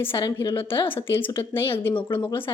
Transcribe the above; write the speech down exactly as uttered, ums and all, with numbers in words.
सारण फिरवलं तर असं तेल सुटत नाही, अगदी मोकळं मोकळं.